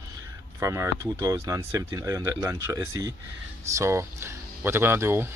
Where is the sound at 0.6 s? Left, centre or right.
Centre.